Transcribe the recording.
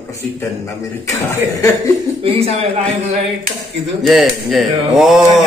Presiden Amerika. Ini sampai tanya mulai gitu. Nggih. Oh.